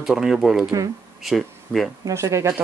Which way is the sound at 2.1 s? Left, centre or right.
Right.